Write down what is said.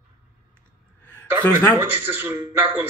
Tako je, devojčice su nakon